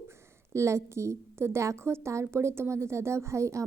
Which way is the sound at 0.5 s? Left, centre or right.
Right.